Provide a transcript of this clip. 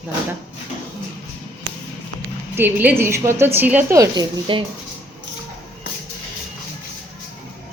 দাদা টেবিলে জিনিসপত্র ছিল তো টেবিলটায়।